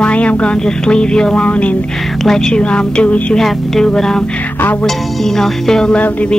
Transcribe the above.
I am going to just leave you alone and let you do what you have to do, but I would, you know, still love to be